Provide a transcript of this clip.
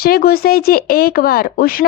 શ્રી ગુસાઈજી એકવાર ઉષ્ણ